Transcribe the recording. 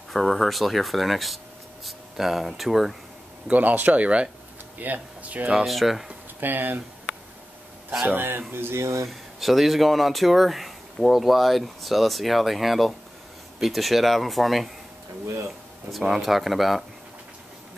For rehearsal here for their next tour. Going to Australia, right? Yeah, Australia, Australia, Japan, Thailand, New Zealand. So these are going on tour worldwide. So let's see how they handle. Beat the shit out of them for me. I will. That's what I'm talking about.